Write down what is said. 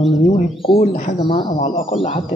إنه بيوهب كل حاجة معاه، أو على الأقل حتى.